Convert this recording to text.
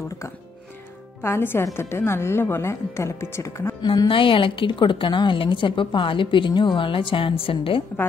കൊടുക്കാം. പാല് ചേർത്തിട്ട് നല്ലപോലെ തിളപ്പിച്ചെടുക്കണം. നന്നായി ഇളക്കി കൊടുക്കണം, അല്ലെങ്കിൽ ചിലപ്പോൾ പാല് പിരിഞ്ഞു പോകാനുള്ള ചാൻസ് ഉണ്ട്. അപ്പോൾ